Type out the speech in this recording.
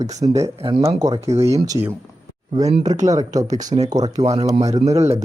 എക്ടോപിക്സിൻ്റെ എണ്ണം കുറയ്ക്കുകയും ചെയ്യും. വെൻട്രിക്കുലർ എക്ടോപിക്സിനെ കുറയ്ക്കുവാനുള്ള മരുന്നുകൾ.